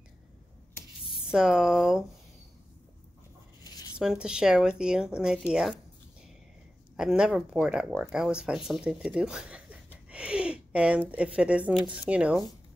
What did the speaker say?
So just wanted to share with you an idea. I'm never bored at work. I always find something to do. And if it isn't, you know,